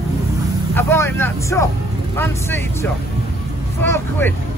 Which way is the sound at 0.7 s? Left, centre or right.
Centre.